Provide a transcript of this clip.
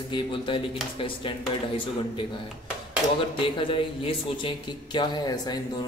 Cable है, लेकिन इसका स्टैंड बाई 250 घंटे का है। तो अगर देखा जाए, ये सोचें कि क्या है ऐसा इन दोनों।